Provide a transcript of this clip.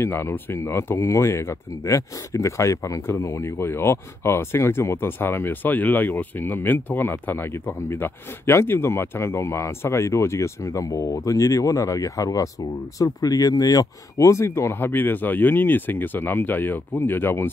나눌 수 있는 동호회 같은데 이런데 가입하는 그런 운이고요. 생각지 못한 사람에서 연락이 올 수 있는 멘토가 나타나기도 합니다. 양팀도 마찬가지로 오늘 만사가 이루어지겠습니다. 모든 일이 원활하게 하루가 술술 풀리겠네요. 원숭이도 오늘 합의돼서 연인이 생겨서 남자분 여자분.